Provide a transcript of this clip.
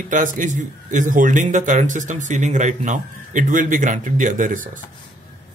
Task is holding the current system ceiling right now, it will be granted the other resource.